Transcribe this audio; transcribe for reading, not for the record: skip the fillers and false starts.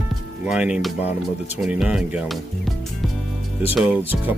lining the bottom of the 29 gallon. This holds a couple